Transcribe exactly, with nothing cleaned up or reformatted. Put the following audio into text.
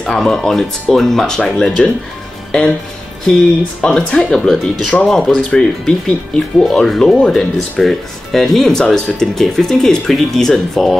Armor on its own, much like Legend. And he's on attack ability, destroy one opposing spirit, B P equal or lower than this spirit, and he himself is fifteen K. fifteen K is pretty decent for